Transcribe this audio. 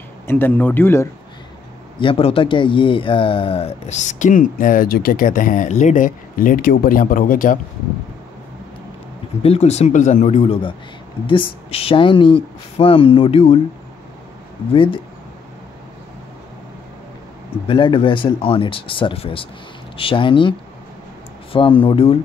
In the nodular यहाँ पर होता क्या है, ये स्किन जो क्या कहते हैं लिड है, लिड के ऊपर यहाँ पर होगा क्या, बिल्कुल सिंपल सा नोड्यूल होगा। This shiny firm nodule with blood vessel on its surface, shiny firm nodule.